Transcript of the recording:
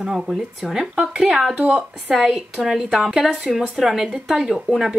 Nuova collezione. Ho creato 6 tonalità che adesso vi mostrerò nel dettaglio una per